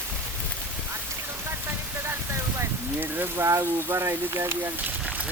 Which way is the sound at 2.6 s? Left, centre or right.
Right.